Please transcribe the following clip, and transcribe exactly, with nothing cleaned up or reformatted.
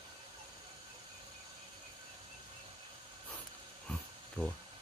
Tuh.